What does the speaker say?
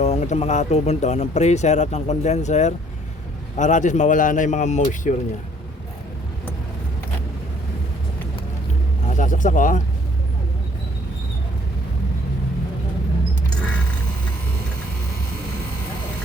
Itong mga tubong to, ng freezer at ng condenser, para at least mawala na yung mga moisture niya. Sasaksak ko ah.